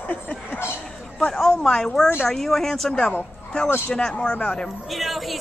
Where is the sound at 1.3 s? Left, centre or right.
Centre.